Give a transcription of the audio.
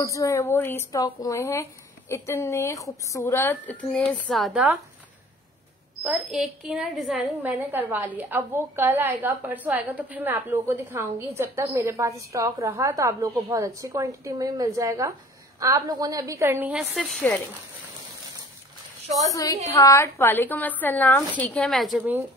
जो है वो रीस्टॉक हुए हैं, इतने खूबसूरत, इतने ज्यादा। पर एक की ना डिजाइनिंग मैंने करवा ली, अब वो कल आएगा परसों आएगा तो फिर मैं आप लोगों को दिखाऊंगी। जब तक मेरे पास स्टॉक रहा तो आप लोगों को बहुत अच्छी क्वांटिटी में मिल जाएगा। आप लोगों ने अभी करनी है सिर्फ sharing. Sweet heart वालेकुम अस्सलाम। ठीक है मैं जमीन।